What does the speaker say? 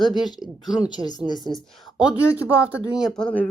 Bir durum içerisindesiniz. O diyor ki bu hafta düğün yapalım.